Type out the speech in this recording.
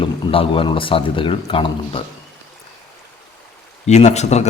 ഉണ്ടാകുവാനുള്ള സാധ്യതകൾ കാണുന്നുണ്ട്. ഈ നക്ഷത്ര.